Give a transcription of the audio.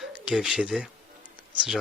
Gevşedi. Sıcak.